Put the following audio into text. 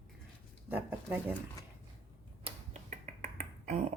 Dapat lagyan. Oo.